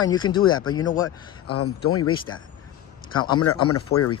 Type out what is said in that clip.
You can do that, but you know what? Don't erase that. I'm gonna FOIA.